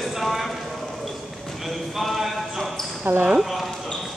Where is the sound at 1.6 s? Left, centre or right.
Centre.